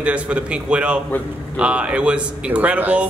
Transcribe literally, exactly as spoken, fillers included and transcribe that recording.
This for the Pink Widow. Uh, it was incredible.